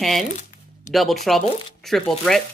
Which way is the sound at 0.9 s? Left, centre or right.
Left.